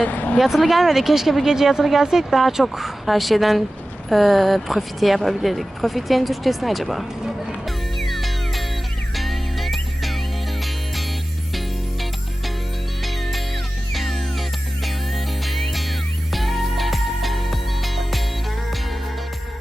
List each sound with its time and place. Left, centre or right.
0.0 s speech: left
0.3 s speech: centre
7.9 s music: centre
13.0 s music: centre